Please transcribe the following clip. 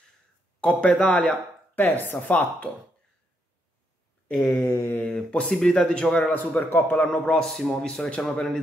Coppa Italia persa, fatto. E possibilità di giocare la Supercoppa l'anno prossimo, visto che ci hanno penalizzato.